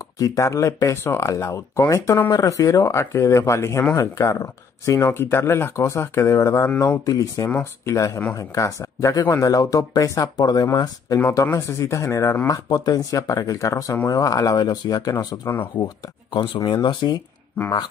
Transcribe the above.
Quitarle peso al auto. Con esto no me refiero a que desvalijemos el carro, sino quitarle las cosas que de verdad no utilicemos y las dejemos en casa, ya que cuando el auto pesa por demás, el motor necesita generar más potencia para que el carro se mueva a la velocidad que a nosotros nos gusta, consumiendo así más.